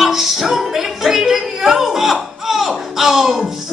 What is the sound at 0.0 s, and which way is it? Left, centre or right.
Music, centre.